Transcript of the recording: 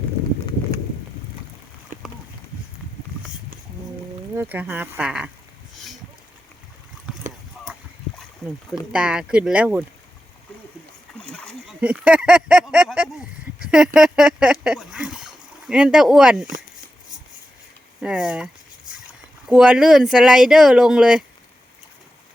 เออก็หาป่า นู่นคุณตาขึ้นแล้วหุ่น งั้นตาอ้วน เออ กลัวลื่นสไลเดอร์ลงเลย